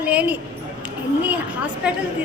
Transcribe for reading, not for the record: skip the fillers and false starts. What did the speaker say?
లేని ఎన్ని హాస్పిటల్.